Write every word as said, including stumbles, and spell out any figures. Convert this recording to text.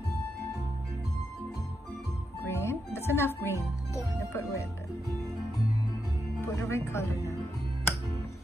Green? That's enough green. Yeah. I put red. Put the red color now.